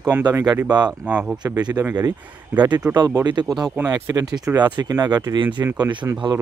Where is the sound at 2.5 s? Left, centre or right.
Right.